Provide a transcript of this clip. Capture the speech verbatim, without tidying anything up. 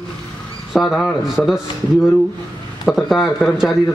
साधारण सदस्यज्यूहरू, पत्रकार, कर्मचारी।